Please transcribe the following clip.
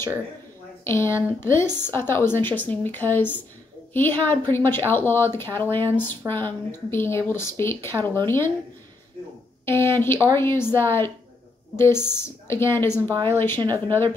And this I thought was interesting because he had pretty much outlawed the Catalans from being able to speak Catalonian. And he argues that this, again, is in violation of another